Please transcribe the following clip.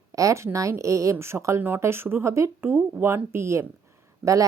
At 9 AM, সকাল 9টায় শুরু হবে, two 1 PM, বেলা।